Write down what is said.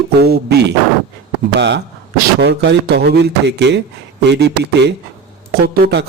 বা সরকারি তহবিল থেকে এডিপিতে কত টাকা।